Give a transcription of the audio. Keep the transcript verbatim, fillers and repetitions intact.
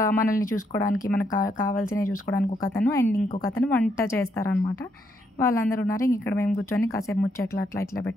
మనల్ని చూసుకోవడానికి, మనకు కావాల్సినవి చూసుకోవడానికి ఒక అతను అండ్ ఇంకొక అతను వంట చేస్తారనమాట. వాళ్ళందరూ ఉన్నారు. ఇంక ఇక్కడ మేము కూర్చొని కాసేపు ముచ్చట్లు అట్లా ఇట్లా.